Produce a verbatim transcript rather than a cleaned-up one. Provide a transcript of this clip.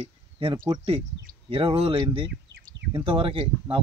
నేను కొట్టి ఇరవై రోజులు అయింది. ఇంతవరకు నా.